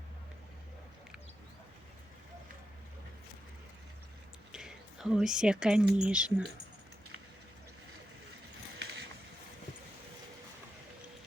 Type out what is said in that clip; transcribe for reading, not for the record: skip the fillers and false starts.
Ось яка ніжна.